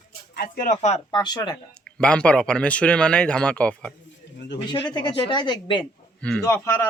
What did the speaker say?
আজকের অফার 500 টাকা। Bumper offer, মেশরি মানেই ধামাকা অফার। মিশরি থেকে যেটাই দেখবেন শুধু অফার।